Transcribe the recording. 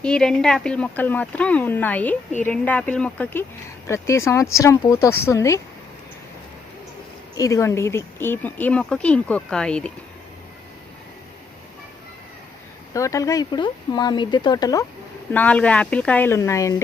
ఈ రెండు యాపిల్ మొక్కలు మాత్రం ఉన్నాయి. ఈ రెండు యాపిల్ మొక్కకి ప్రతి సంవత్సరం పూత వస్తుంది. ఇదిగోండి, ఇది ఈ మొక్కకి ఇంకొక కాయ. ఇది టోటల్గా ఇప్పుడు మా మిద్దె తోటలో 4 యాపిల్ కాయలు ఉన్నాయండి.